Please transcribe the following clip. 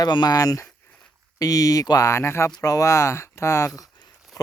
ประมาณ ปีกว่านะครับ เพราะว่าถ้า